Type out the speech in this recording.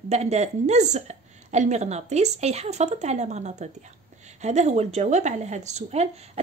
بعد نزع المغناطيس، أي حافظت على مغناطيتها. هذا هو الجواب على هذا السؤال.